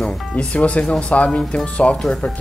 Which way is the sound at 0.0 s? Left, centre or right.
Left.